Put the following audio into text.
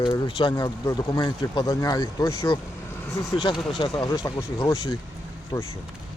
Вивчання документів, подання їх тощо. Свій час витрачається, а вже ж також і гроші тощо.